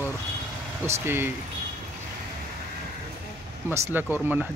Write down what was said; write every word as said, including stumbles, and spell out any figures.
और उसकी मसलक और मनहज।